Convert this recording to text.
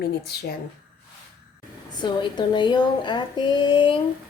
Minutes yan. So, ito na yung ating